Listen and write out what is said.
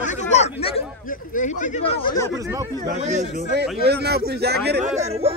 Nigga, work, nigga. Yeah, he picked it up. Where's mouthpiece? Y'all get it?